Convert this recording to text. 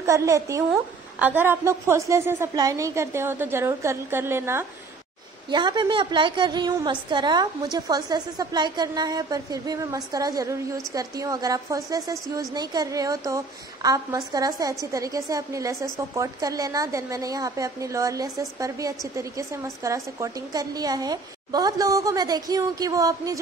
कर लेती हूँ। अगर आप लोग false laces apply नहीं करते हो तो ज़रूर कर लेना। यहाँ पे मैं अप्लाई कर रही हूँ मस्करा। मुझे false laces apply करना है पर फिर भी मैं मस्करा ज़रूर यूज करती हूँ। अगर आप false laces use नहीं कर रहे हो तो आप मस्करा से अच्छी तरीके से अपनी लेसेस को कोट कर लेना। Then मैंने यहाँ पे अपनी लोअर लेसेस पर भी अच्छी तरीके से मस्करा से कोटिंग कर लिया है। बहुत लोगों को मैं देखी हूँ कि वो अपनी